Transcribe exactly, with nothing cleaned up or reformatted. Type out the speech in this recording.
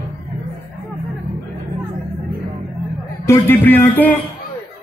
Το Κυπριακό.